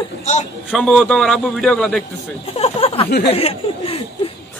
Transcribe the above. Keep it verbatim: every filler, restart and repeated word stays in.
সম্ভবত আমার আব্বু ভিডিওগুলো দেখতেছে।